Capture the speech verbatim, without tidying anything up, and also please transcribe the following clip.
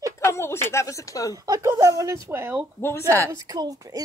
Come, what was it? That was a clue. I got that one as well. That What was that? Was called.